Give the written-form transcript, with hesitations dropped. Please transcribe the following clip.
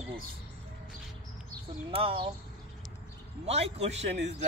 So now my question is